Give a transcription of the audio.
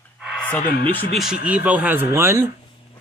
So the Mitsubishi Evo has won.